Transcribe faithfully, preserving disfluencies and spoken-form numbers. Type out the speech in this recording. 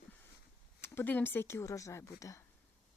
Подивимося, який урожай буде.